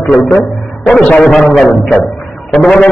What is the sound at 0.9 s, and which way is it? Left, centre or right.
A man's voice, centre.